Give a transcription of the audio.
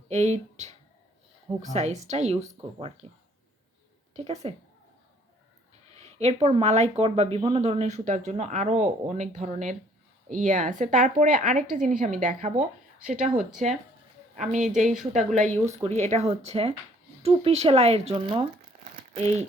8 hook সাইজটা use করবো আর কি, ঠিক আছে। এরপর মালাইকট বা বিভিন্ন ধরনের সুতার জন্য আরও অনেক ধরনের ইয়ে আছে। তারপরে আরেকটা জিনিস আমি দেখাবো, সেটা হচ্ছে আমি যেই সুতাগুলো ইউজ করি, এটা হচ্ছে টুপি সেলাইয়ের জন্য। এই